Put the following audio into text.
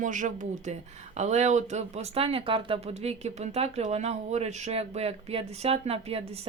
Може бути. Але от остання карта по двійки пентаклів, вона говорить, що якби як 50 на 50.